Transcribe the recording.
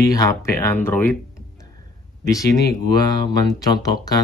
Di HP Android. Di sini gua mencontohkan.